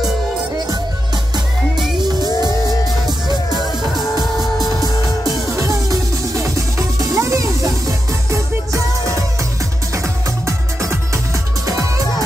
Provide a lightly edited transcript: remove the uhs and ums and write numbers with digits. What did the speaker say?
Ladies.